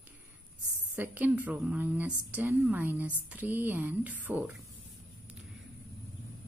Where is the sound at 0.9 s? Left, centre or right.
Centre.